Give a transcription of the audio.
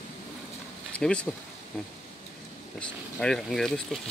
Habis ko. Yes. Ayo, angge habis ko.